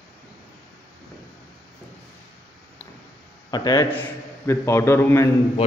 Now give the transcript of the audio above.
Attached with powder room and